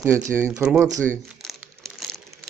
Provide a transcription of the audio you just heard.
Снятия информации.